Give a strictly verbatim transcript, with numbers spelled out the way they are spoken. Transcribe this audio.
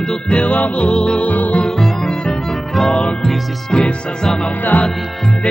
Do teu amor. Voltes, esqueças a maldade.